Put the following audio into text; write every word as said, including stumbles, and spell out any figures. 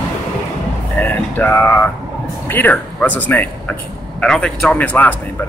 And uh, Peter was his name. I, I don't think he told me his last name, but